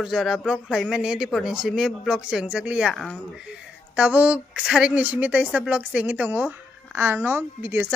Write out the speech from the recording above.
Jora vlog khlaimani dipor ni simi vlog chengjakliya ang. Tabuk sarik ni simi taisa vlog chengwi tongo. Ano video.